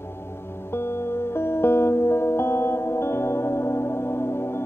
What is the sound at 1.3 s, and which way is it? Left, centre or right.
Music, left.